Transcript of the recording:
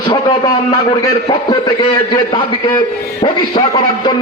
সচেতন নাগরিকের পক্ষ থেকে যে দাবিকে প্রতিষ্ঠা করার জন্য।